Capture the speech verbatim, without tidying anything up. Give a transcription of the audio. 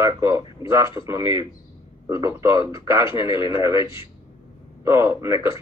Tako, zašto smo mi zbog toga kažnjeni ili ne, već to neka.